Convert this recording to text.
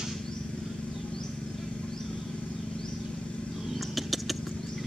(no speech)